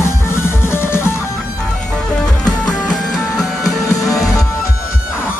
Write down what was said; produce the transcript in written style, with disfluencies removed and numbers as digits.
(no speech)